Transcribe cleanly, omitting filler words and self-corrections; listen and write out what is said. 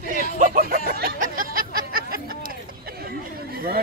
Right.